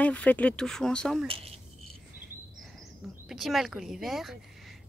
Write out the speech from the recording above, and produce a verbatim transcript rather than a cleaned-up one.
Et vous faites le toufou ensemble? Donc, petit mâle collier vert.